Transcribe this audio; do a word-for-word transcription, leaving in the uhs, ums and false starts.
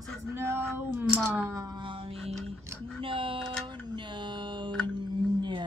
Says, no, mommy. No, no, no.